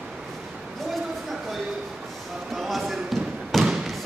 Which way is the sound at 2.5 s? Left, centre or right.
Centre.